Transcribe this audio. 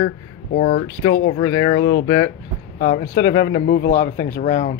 or still over there a little bit, instead of having to move a lot of things around.